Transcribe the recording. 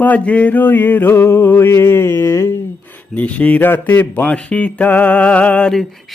বাজে রয়ে রয়ে, নিশিরাতে বাঁশি তার।